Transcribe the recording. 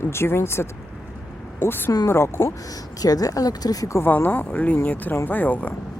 1908 roku, kiedy elektryfikowano linie tramwajowe.